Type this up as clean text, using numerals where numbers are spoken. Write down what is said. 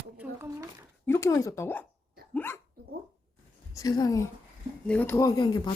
잠깐만. 이렇게 많이 썼다고? 누구? 세상에. 내가 더하기 한 게 맞.